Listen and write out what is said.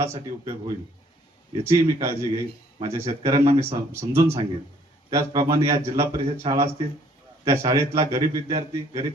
साठी उपयोग होईल याचीही मी काळजी घेईल. माझ्या शेतकऱ्यांना मी समजून सांगेन. त्याचप्रमाणे या जिल्हा परिषद शाळा असतील, त्या शाळेतला गरीब विद्यार्थी, गरीब.